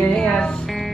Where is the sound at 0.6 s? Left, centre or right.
Centre.